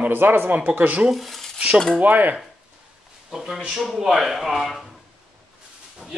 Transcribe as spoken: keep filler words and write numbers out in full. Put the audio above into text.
Зараз вам покажу, що буває. Тобто не що буває, а.